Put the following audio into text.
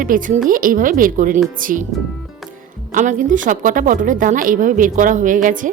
পেছন দিয়ে এইভাবে বের করে নিচ্ছি। আমার কিন্তু সবকটা পটলের দানা এইভাবে বের করা হয়ে গেছে।